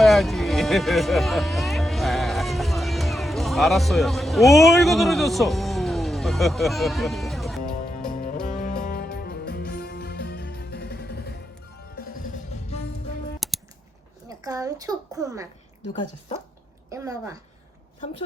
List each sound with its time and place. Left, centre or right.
0.0 s music: centre
7.6 s music: left
12.2 s music: centre
13.4 s a sound: centre
14.3 s a sound: centre
16.9 s a woman's voice: centre